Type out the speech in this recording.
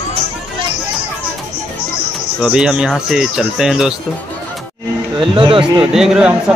तो अभी हम यहाँ से चलते हैं दोस्तों। तो हेलो दोस्तों, देख रहे हो हम सब।